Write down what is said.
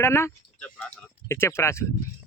అన్న? HF cross.